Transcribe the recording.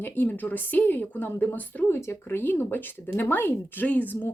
Іміджу Росії, яку нам демонструють як країну, бачите, де немає ейджизму.